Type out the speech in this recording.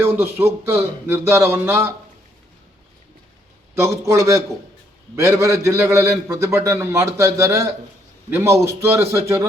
ಒಂದು ಸೂಕ್ತ ನಿರ್ಧಾರವನ್ನು ತೆಗೆದುಕೊಳ್ಬೇಕು. ಬೇರೆ ಬೇರೆ ಜಿಲ್ಲೆಗಳಲ್ಲಿ ಏನು ಪ್ರತಿಭಟನೆ ಮಾಡ್ತಾ ಇದ್ದಾರೆ, ನಿಮ್ಮ ಉಸ್ತುವಾರಿ ಸಚಿವರು.